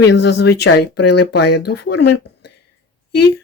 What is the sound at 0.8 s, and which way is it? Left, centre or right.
Speech, left.